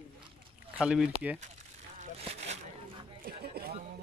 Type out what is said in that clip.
খালি মিরকে।